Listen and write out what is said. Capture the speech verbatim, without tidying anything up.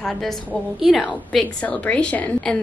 Had this whole, you know, big celebration, and